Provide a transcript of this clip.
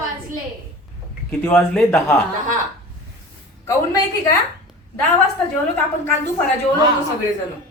वाजले. किती वाजले? 10. 10. काऊन माहिती का? 10 वाजता जेवलो तर आपण काल दुपारा जेवलो होतो सगळेजण.